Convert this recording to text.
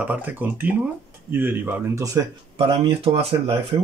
La parte continua y derivable. Entonces, para mí esto va a ser la F1.